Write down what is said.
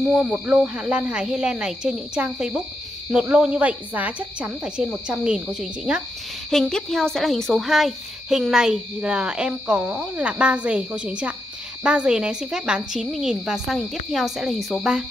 Mua một lô lan hài Helen này trên những trang Facebook, một lô như vậy giá chắc chắn phải trên 100.000 cô chú anh chị nhé. Hình tiếp theo sẽ là hình số 2. Hình này là em có là 3 dề cô chú anh chị ạ. 3 dề này xin phép bán 90.000 và sang hình tiếp theo sẽ là hình số 3.